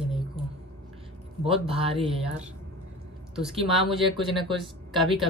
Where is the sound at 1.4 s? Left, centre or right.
Centre.